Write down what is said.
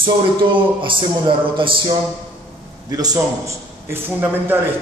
Sobre todo hacemos la rotación de los hombros. Es fundamental esto.